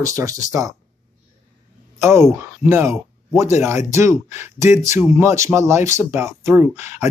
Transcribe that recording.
Starts to stop. Oh, no. What did I do? Did too much. My life's about through. I